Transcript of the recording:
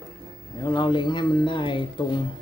เดี๋ยวเราเล็งให้มันได้ตรง